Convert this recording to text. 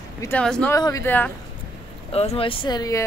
Vítam vás z nového videa z mojej série.